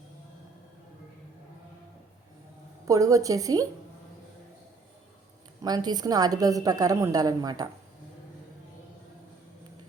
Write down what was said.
పొడుగు వచ్చేసి మనం తీసుకున్న ఆది బ్లౌజ్ ప్రకారం ఉండాలన్నమాట.